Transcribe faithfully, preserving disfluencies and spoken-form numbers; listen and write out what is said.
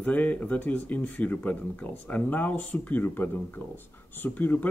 They, that is inferior peduncles. And now superior peduncles. Superior